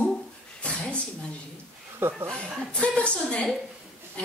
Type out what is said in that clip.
Très imagé, très personnel.